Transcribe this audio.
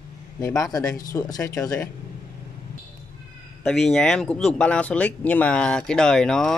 Lấy bát ra đây xếp cho dễ. Tại vì nhà em cũng dùng Panasonic nhưng mà cái đời nó.